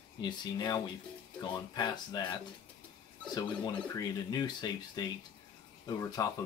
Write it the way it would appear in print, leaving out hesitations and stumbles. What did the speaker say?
You see now we've gone past that, so we want to create a new save state over top of